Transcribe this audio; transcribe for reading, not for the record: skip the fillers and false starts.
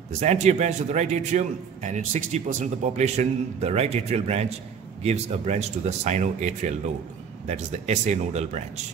This anterior branch of the right atrium, and in 60% of the population, the right atrial branch gives a branch to the sinoatrial node, that is the SA nodal branch.